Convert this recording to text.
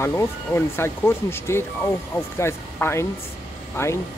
Bahnhof und seit kurzem steht auch auf Gleis 1 ein